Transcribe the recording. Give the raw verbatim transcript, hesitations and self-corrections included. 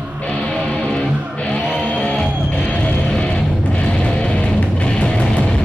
(no speech)